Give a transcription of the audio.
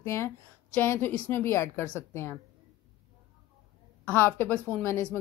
हैं, चाहें तो इसमें भी ऐड कर सकते हैं। Half table spoon मैंने इसमें।